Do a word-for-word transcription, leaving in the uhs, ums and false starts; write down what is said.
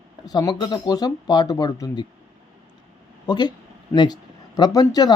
సమగ్రత కోసం పాటుపడుతుంది. Okay, next ప్రపంచ.